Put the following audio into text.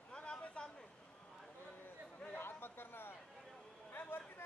Ma'am यहाँ पे सामने। हाथ मत करना। मैम वरती।